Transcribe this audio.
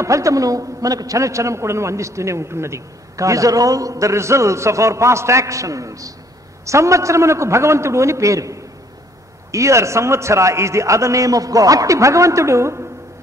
ఫలితమును మనకు క్షణ క్షణం కూడాను అందిస్తూనే ఉంటున్నది. These are all the results of our past actions. సంవత్సరమునకు భగవంతుడు అని పేరు. Year Samvatsara is the other name of God. అట్టి భగవంతుడు.